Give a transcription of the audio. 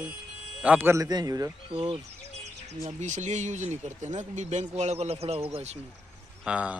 आप कर लेते हैं यूज? और अभी इसलिए यूज नहीं करते ना, कभी बैंक वालों का लफड़ा होगा इसमें। हाँ।